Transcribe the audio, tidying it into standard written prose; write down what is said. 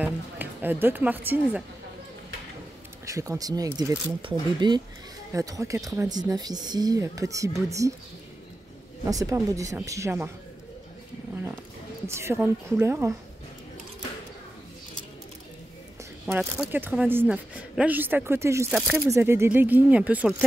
Doc Martens. Je vais continuer avec des vêtements pour bébé. 3,99 ici, petit body. Non, c'est pas un body, c'est un pyjama. Voilà, différentes couleurs. Voilà, 3,99. Là, juste à côté, juste après, vous avez des leggings un peu sur le thème.